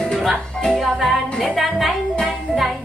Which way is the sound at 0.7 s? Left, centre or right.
Centre.